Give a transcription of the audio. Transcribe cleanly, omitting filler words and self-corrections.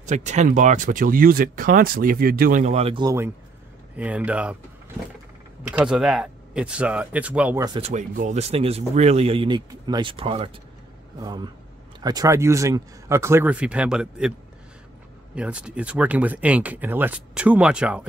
It's like 10 bucks, but you'll use it constantly if you're doing a lot of gluing. And because of that, it's well worth its weight in gold. This thing is really a unique, nice product. I tried using a calligraphy pen, but it's working with ink, and it lets too much out.